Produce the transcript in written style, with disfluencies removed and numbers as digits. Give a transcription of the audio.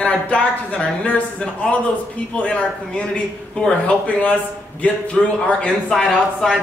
And our doctors and our nurses and all of those people in our community who are helping us get through our inside-outside.